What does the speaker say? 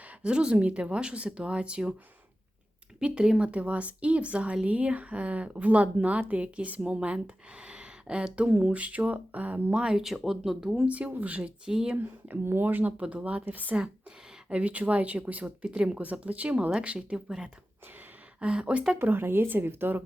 Зрозуміти вашу ситуацію, підтримати вас і взагалі владнати якийсь момент. Тому що, маючи однодумців в житті, можна подолати все. Відчуваючи якусь от підтримку за плечима, легше йти вперед. Ось так програється вівторок.